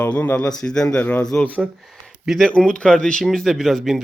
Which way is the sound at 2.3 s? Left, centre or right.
Centre.